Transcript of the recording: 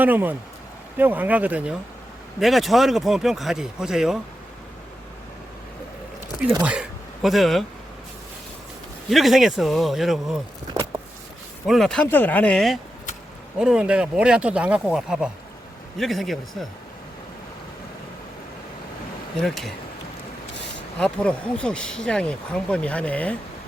놓으면 뿅 안 가거든요. 내가 좋아하는 거 보면 뿅 가지. 보세요. 이렇게 보세요. 이렇게 생겼어, 여러분. 오늘 나 탐색을 안 해. 오늘은 내가 모래 한 톨도 안 갖고 가. 봐봐. 이렇게 생겨버렸어. 이렇게. 앞으로 홍석 시장이 광범위하네.